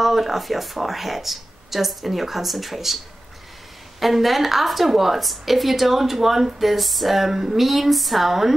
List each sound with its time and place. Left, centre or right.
0.0 s a woman's voice: centre
4.0 s a woman's voice: centre